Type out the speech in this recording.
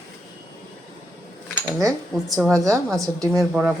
তাহলে উচ্ছে ভাজা, মাছের ডিমের বড়া।